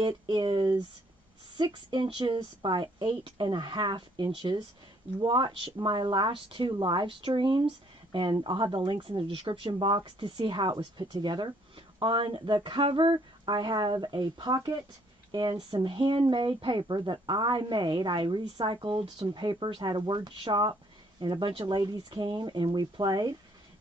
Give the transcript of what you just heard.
It is 6 inches by 8.5 inches. Watch my last two live streams, and I'll have the links in the description box to see how it was put together. On the cover, I have a pocket and some handmade paper that I made. I recycled some papers, had a workshop, and a bunch of ladies came and we played.